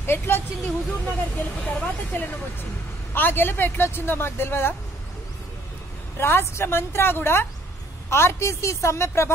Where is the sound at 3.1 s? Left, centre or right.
Left.